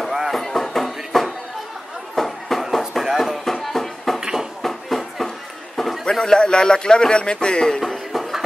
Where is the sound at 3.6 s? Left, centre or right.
Centre.